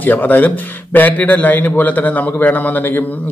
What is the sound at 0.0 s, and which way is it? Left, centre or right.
Speech, left.